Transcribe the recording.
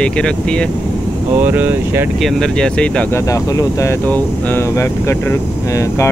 लेके रखती है और शेड के अंदर जैसे ही धागा दाखिल होता है तो वेफ्ट कटर काट।